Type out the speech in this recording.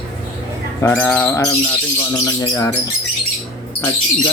Para alam natin kung ano nangyayari. At